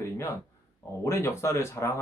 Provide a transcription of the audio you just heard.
드리면 오랜 역사를 자랑한.